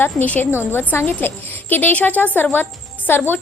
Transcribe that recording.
निषेध नोंदवत सांगितले की देशाच्या सर्वोच्च.